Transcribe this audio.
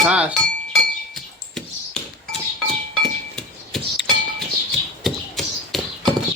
છાશ.